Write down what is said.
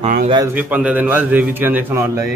हाँ गाइस, उसके 15 दिन बाद रेबीज का इंजेक्शन और लगेगा।